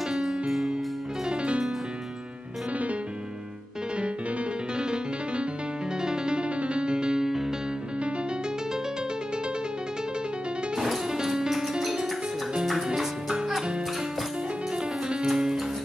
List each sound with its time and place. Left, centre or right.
0.1 s music: centre
1.3 s music: right
4.7 s music: right
10.8 s music: centre
15.1 s music: centre